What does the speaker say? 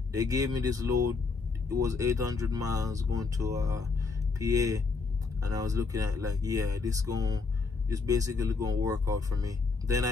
They gave me this load. It was 800 miles going to PA, and I was looking at like, yeah, this basically gonna work out for me. Then